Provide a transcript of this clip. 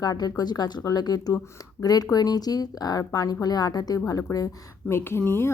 Cutlet করেছি, কাঁচকলাকে একটু great করে নিয়েছি আর পানি ফলে আটাতে ভালো করে মেখে নিয়ে।